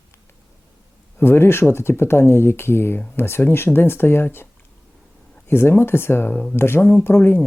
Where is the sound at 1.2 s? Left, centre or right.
Left.